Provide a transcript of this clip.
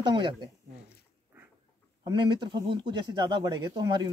खत्म हो जाते हैं। हमने मित्र फफूंद को जैसे ज़्यादा बढ़ेंगे तो हमारी।